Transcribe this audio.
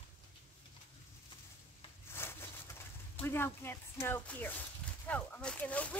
We don't get snow here. So I'm gonna